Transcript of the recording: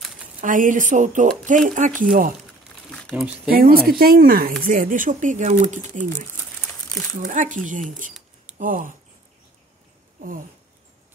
Aí ele soltou, tem aqui, ó. Tem uns que tem mais. É, deixa eu pegar um aqui que tem mais. Pessoal, aqui, gente. Ó. Ó.